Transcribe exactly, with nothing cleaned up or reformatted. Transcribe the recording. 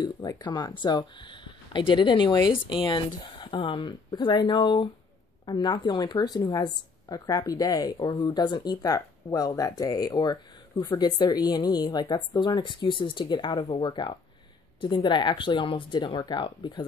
Like, come on. So I did it anyways, and um, because I know I'm not the only person who has a crappy day or who doesn't eat that well that day or who forgets their E and E. Like, that's, those aren't excuses to get out of a workout. To think that I actually almost didn't work out because